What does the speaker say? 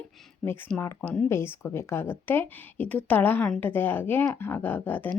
Mix ಮಾಡ್ಕೊಂಡು ಬೇಯಿಸ್ಕೋಬೇಕಾಗತ್ತೆ. ಇದು ತಳ ಅಂಟದೆ ಹಾಗೆ ಆಗಾಗ ಅದನ್ನು.